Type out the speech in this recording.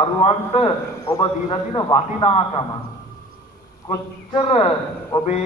දරුවන්ට ඔබ දීලා තියෙන වටිනාකම කොච්චර ඔබේ.